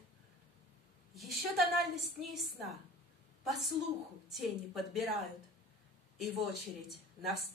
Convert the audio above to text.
Еще тональность не ясна, по слуху тени подбирают, и в очередь на.